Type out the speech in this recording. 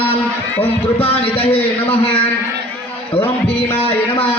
ఓం కృపానిధయే నమః. ఓం భీమాయ నమః.